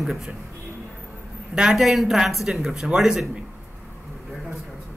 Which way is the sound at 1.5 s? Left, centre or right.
Centre.